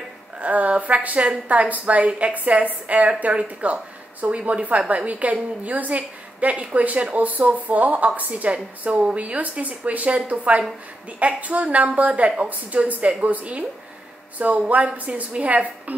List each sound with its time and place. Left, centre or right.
0.4 s a woman's voice: right